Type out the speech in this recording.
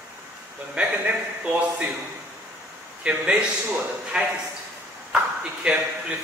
The magnetic door seal can make sure the tightest. It can.